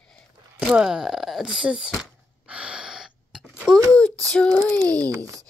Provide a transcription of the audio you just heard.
But this is, ooh, toys.